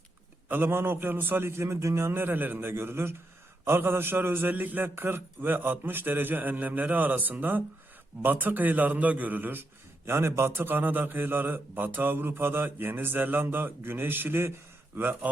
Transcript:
Ilıman okyanusal iklimi dünyanın nerelerinde görülür? Arkadaşlar özellikle 40 ve 60 derece enlemleri arasında batı kıyılarında görülür. Yani Batı Kanada kıyıları, Batı Avrupa'da, Yeni Zelanda, Güney Şili ve